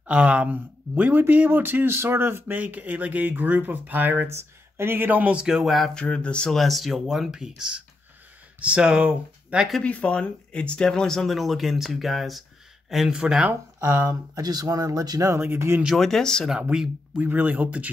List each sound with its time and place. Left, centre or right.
0.0 s speech: centre
5.6 s speech: centre
5.9 s speech: centre
6.5 s speech: centre
9.8 s speech: centre
13.2 s speech: centre
13.8 s speech: right
15.4 s speech: right
16.0 s speech: centre
16.7 s speech: centre
17.2 s speech: right